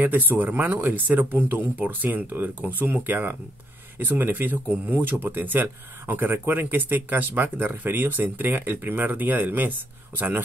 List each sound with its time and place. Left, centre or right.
0.0 s speech: right